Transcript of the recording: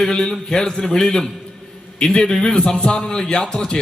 കളിലും കേരളത്തിന് വെളിയിലും ഇന്ത്യയുടെ വിവിധ സംസ്ഥാനങ്ങളിൽ യാത്ര ചെയ്ത്.